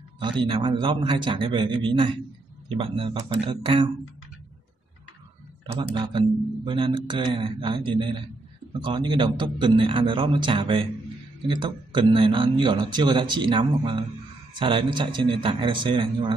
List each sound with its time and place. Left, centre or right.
0.2 s speech: centre
5.8 s speech: centre